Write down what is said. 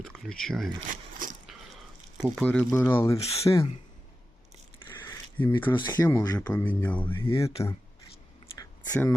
Відключаю. Поперебирали все. І мікросхему вже поміняли. І це.